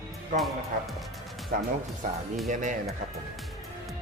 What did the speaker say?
กล้องนะครับ363นี่แน่ๆนะครับผม